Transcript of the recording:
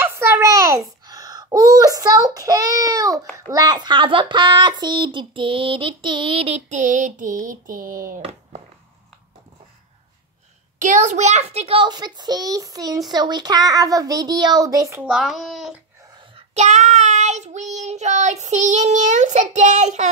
Accessories. Ooh, so cool. Let's have a party. Do, do, do, do, do, do, do. Girls, we have to go for tea soon, so we can't have a video this long. Guys, we enjoyed seeing you today.